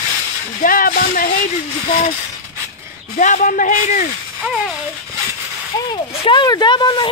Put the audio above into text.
Dab on the haters, you guys. Dab on the haters. Hey. Hey. Skylar, dab on the